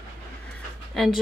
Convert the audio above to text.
And